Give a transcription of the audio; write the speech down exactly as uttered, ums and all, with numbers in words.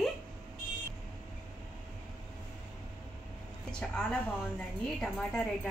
చాలా బాగుందండి. టమాటా రెడ్.